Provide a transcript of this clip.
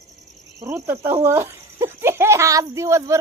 ऋत तव ते आज दिवसभर.